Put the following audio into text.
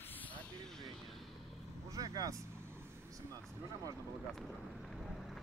Опережение. Уже газ 17. Уже можно было газ нажимать.